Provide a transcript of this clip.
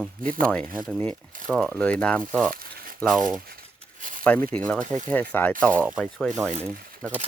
นิดหน่อยฮะตรงนี้ก็เลยน้ำก็ เรา ไปไม่ถึงเราก็ใช้แค่สายต่อออกไปช่วยหน่อยนึงแล้วก็